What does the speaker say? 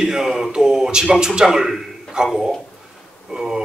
또 지방 출장을 가고.